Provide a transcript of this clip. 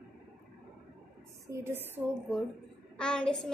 See, it is so good. And इसमें।